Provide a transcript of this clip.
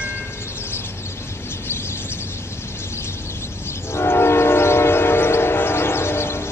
(no speech)